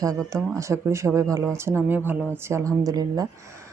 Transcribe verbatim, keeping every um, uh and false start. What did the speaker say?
স্বাগতম। আশা করি সবাই ভালো আছেন, আমিও ভালো আছি আলহামদুলিল্লাহ।